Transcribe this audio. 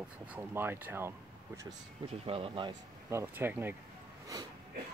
For my town, which is rather nice. A lot of technique.